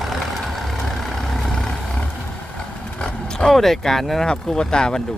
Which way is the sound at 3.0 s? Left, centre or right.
Centre.